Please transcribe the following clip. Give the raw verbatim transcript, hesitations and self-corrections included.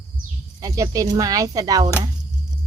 อาจจะเป็นไม้สะเดานะ